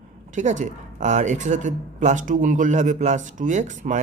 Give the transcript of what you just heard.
ঠিক আছে? আর এক্সের সাথে প্লাস টু গুণ করলে হবে plus two x.